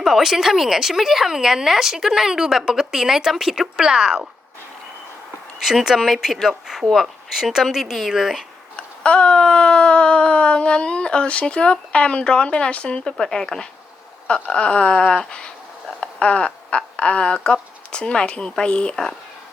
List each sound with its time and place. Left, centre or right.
0.0 s speech: centre
5.6 s speech: centre
8.7 s a sound: centre
16.0 s speech: centre